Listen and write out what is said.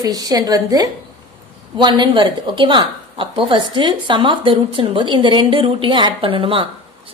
Coefficient வந்து 1 வருது. ஓகேவா? அப்போ first some of the roots போது இந்த ரெண்டு ரூட்டையும் ஆட் பண்ணணுமா?